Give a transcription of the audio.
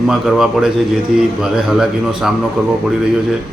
કરવા પડે છે, જેથી ભારે હાલાકીનો સામનો કરવો પડી રહ્યો છે.